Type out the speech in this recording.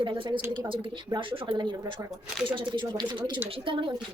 Bangles ফ্যাঙ্গেলসগুলো দেখে পাউচে ঢুকে brush সকালবেলা নিয়ে নেবো ব্রাশ করার পর। ফেস ওয়াশ আছে, face wash, body lotion, অনেক কিছু। শীতকাল মানে অনেক কিছু।